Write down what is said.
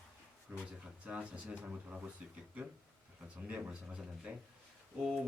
그리고 이제 각자 자신의 삶을 돌아볼 수 있게끔 약간 정리해보는 시간 가졌는데, 오.